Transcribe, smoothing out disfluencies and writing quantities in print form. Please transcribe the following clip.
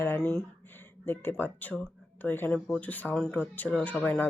রানী দেখতে পাচ্ছ। তো এখানে প্রচুর সাউন্ড হচ্ছিল, সবাই নাচ।